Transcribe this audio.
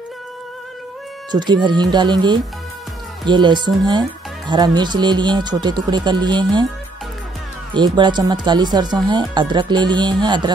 चुटकी भर हींग डालेंगे। ये लहसुन है, हरा मिर्च ले लिए हैं, छोटे टुकड़े कर लिए हैं। 1 बड़ा चम्मच काली सरसों है, अदरक ले लिए हैं, अदरक।